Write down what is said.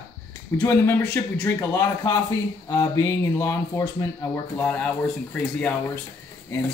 We join the membership. We drink a lot of coffee. Being in law enforcement, I work a lot of hours and crazy hours. And